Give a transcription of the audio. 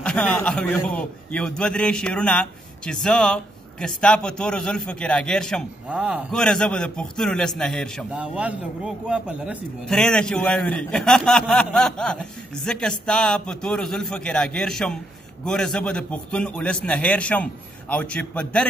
او یو دوه درې شعرونه چې زه که ستا په تورو زلفو کې راګیر شم، ګوره زه به د پښتون ولس نه هېر شم. دا اواز لږ ورو کوه، په لرسي ګوره. پرېږده چې واوري. زه که ستا په تورو زلفو کې راګیر شم، ګوره زه به د پښتون ولس نه هېر شم. او چې په در.